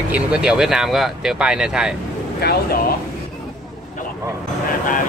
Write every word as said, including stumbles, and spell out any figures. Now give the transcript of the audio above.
กินก๋วยเตี๋ยวเวียดนามก็เจอป้ายเนี่ยใช่ เกาหลอ หน้าตา